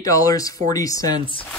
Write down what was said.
$8.40.